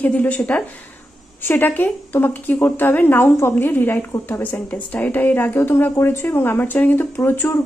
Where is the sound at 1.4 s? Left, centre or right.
Left.